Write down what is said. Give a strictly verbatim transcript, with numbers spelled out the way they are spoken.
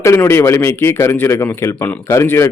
பற்களினுடைய வலிமைக்கு கருஞ்சீரகம் ஹெல்ப் பண்ணும். கருஞ்சீரக.